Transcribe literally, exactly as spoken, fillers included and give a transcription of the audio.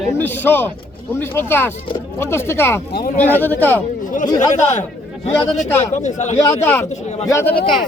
উনিশশো উনিশ পঞ্চাশ পঞ্চাশ টাকা দুই হাজার টাকা দুই হাজার দুই হাজার টাকা দুই হাজার দুই হাজার টাকা।